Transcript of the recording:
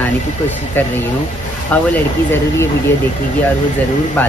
आने की कोशिश कर रही हूँ और वो लड़की ज़रूर ये वीडियो देखेगी और वो ज़रूर बात।